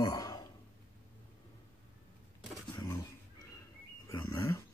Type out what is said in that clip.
And we'll put it on there.